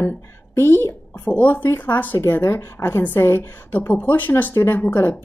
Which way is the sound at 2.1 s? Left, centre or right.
Left.